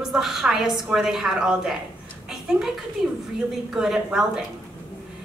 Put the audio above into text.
Was the highest score they had all day. I think I could be really good at welding.